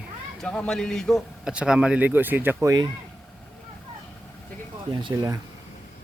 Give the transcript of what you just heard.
Tsaka maliligo. At saka maliligo si Jacoy. Yan sila.